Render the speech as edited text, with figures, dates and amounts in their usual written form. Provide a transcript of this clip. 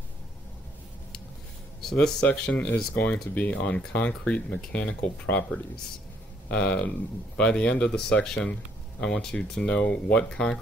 So this section is going to be on concrete mechanical properties. By the end of the section, I want you to know what concrete